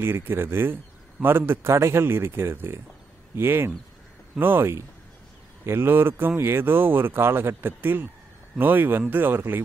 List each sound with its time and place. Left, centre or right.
0.0 s a man's voice: right